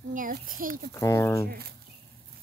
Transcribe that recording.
No, take a corn. picture.